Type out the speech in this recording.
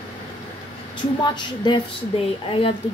Too much deaths today. I have to